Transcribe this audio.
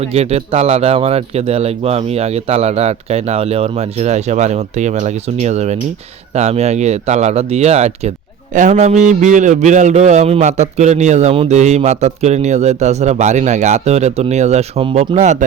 গেটের তালাটা আমার আটকে দেওয়া লাগবে। আমি আগে তালাটা আটকাই, না হলে আবার মানুষেরা এসে বাড়ির মধ্যে থেকে মেলা কিছু নিয়ে যাবেনি। তা আমি আগে তালাটা দিয়ে আটকে। এখন আমি বিড়ালটাও আমি মাথাত করে নিয়ে যাবো, দেখি মাথাত করে নিয়ে যায়। তাছাড়া বাড়ি না হাতে করে তো নিয়ে যাওয়া সম্ভব না। তাই।